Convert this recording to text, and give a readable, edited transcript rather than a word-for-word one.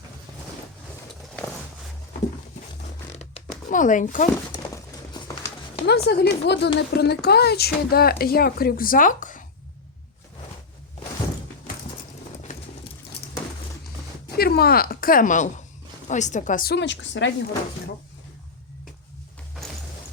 Маленька. Вона взагалі в воду не проникаюча, йде як рюкзак. Фірма Camel. Ось така сумочка середнього розміру.